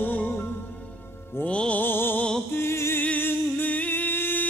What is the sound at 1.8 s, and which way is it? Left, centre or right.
Music, left.